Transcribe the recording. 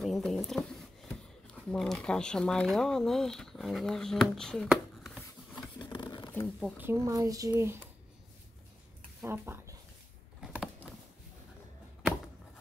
Vem dentro. Uma caixa maior, né? Aí a gente tem um pouquinho mais de trabalho.